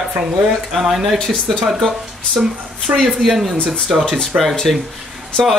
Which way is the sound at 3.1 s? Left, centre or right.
Centre.